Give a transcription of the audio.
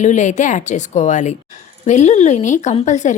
వెల్లుల్లి అయితే యాడ్ చేసుకోవాలి. వెల్లుల్లిని కంపల్సరీ.